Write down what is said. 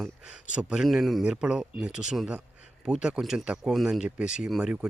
So present నేను మిరపలో మీరు చూస్తున్నదా పూత కొంచెం తక్కువ ఉందని చెప్పేసి మరియు.